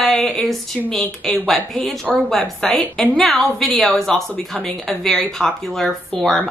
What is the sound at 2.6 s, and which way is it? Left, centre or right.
A woman's voice, centre.